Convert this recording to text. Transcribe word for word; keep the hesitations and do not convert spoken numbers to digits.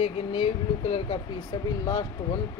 एक navy blue colour का piece, अभी लास्ट वन।